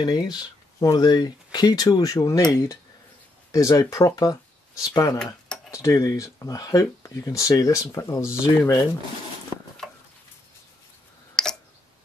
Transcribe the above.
Minis, one of the key tools you'll need is a proper spanner to do these, and I hope you can see this. In fact, I'll zoom in.